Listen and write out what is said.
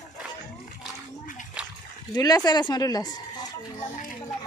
Dulas alas madulas.